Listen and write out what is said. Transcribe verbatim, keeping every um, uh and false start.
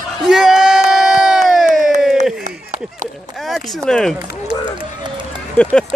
Yay! Excellent!